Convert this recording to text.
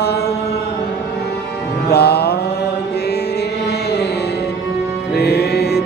রাগে।